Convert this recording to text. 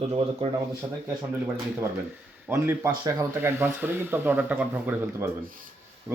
যোগাযোগ করেন আমাদের সাথে, cash on delivery নিতে পারবেন। অনলি 500-1000 টাকা অ্যাডভান্স করে কিন্তু আপনি অর্ডারটা কনফার্ম করে ফেলতে পারবেন। এবং